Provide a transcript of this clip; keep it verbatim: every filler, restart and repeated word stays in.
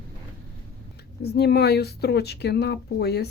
Знімаю строчки на поясі.